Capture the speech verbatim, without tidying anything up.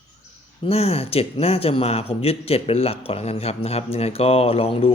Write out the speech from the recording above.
หน้า เจ็ด น่าจะมาผมยึด เจ็ด เป็นหลักก่อนแล้วกันครับนะครับ ยังไงก็ลองดู